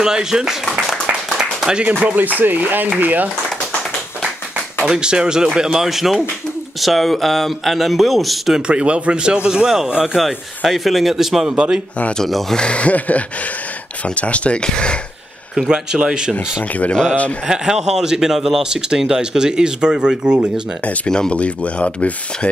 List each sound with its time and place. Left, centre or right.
0.0 s a man's voice: centre
1.4 s a sound: centre
1.9 s a man's voice: right
2.1 s speech: right
4.8 s a man's voice: centre
8.5 s a man's voice: right
10.1 s speech: centre
11.5 s a man's voice: centre
12.2 s speech: centre
12.5 s speech: left
15.5 s a man's voice: centre
21.1 s speech: centre
21.4 s speech: left